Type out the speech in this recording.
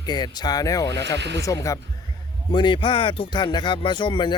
เกต Channel นะครับคุณผู้ชมครับ มื้อนี้พาทุกท่านนะครับ มาชมบรรยา